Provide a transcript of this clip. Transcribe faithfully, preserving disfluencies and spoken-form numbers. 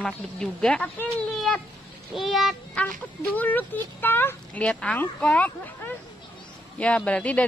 Maghrib juga. Tapi lihat lihat angkot dulu kita. Lihat angkot. Ya, berarti dari